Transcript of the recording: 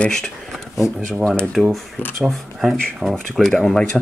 Finished. Oh, there's a rhino door flopped off. Hatch. I'll have to glue that on later.